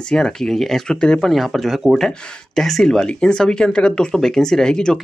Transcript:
रखी गई है। 153 यहाँ पर जो है कोर्ट है तहसील वाली, इन सभी के अंतर्गत दोस्तों वैकेंसी रहेगी, जो कि।